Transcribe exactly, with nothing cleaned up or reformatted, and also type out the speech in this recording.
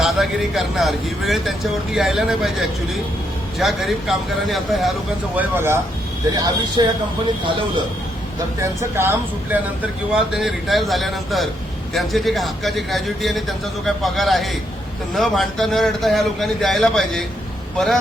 दादागिरी करणार ही वेळ त्यांच्यावरती यायला नाही पाहिजे. ॲक्च्युली ज्या गरीब कामगारांनी, आता ह्या लोकांचं वय बघा, त्यांनी आयुष्य या कंपनीत घालवलं, तर त्यांचं काम सुटल्यानंतर किंवा त्यांनी रिटायर झाल्यानंतर त्यांचे जे काही हक्काचे ग्रॅज्युएटी आणि त्यांचा जो काही पगार आहे, तर न भांडता न रडता ह्या लोकांनी द्यायला पाहिजे परत.